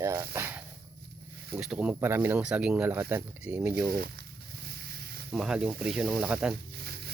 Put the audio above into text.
Kaya, gusto ko magparami ng saging na lakatan kasi medyo mahal yung presyo ng lakatan.